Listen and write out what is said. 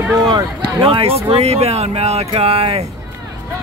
Board. Nice rebound, Malachi.